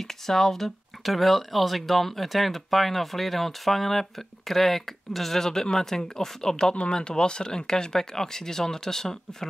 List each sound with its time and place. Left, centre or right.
0.1 s speech: centre
6.7 s speech: left